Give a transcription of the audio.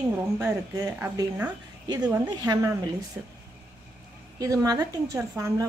ரொம்ப இருக்குது அப்படின்னா இது வந்து ஹெமாமெலிஸ். இது மதர் டிங்சர் ஃபார்மில்.